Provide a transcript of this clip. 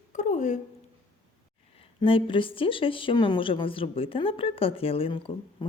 Круги. Найпростіше, що ми можемо зробити, наприклад, ялинку. Ми